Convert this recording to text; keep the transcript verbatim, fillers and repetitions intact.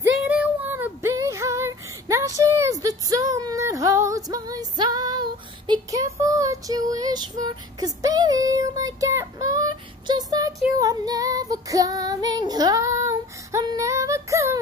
Didn't wanna be her, now she is the tomb that holds my soul. Be careful what you wish for, 'cause baby you might get more. Just like you, I'm never coming home. I'm never coming.